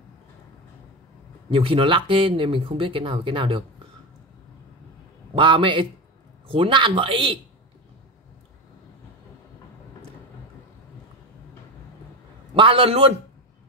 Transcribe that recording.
Nhiều khi nó lắc ấy nên mình không biết cái nào với cái nào được. Bà mẹ khốn nạn vậy. Ba lần luôn.